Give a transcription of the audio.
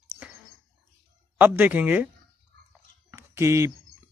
अब देखेंगे कि